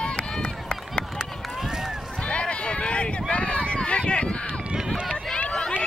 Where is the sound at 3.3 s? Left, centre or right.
Left.